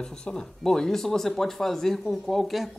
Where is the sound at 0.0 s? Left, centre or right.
Centre.